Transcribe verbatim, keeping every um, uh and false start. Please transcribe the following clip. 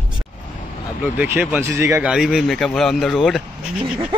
आप लोग देखिए बंसी जी का गाड़ी में मेकअप हो रहा on the road.